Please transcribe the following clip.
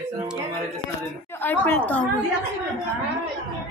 Yung Eiffel Tower.